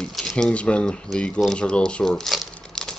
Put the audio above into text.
Kingsman, the Golden Circle sort of.